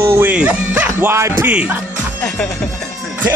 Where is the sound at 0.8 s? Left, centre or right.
Right.